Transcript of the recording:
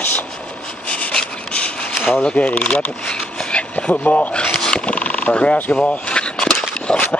Oh, look at it. He's got the football or basketball.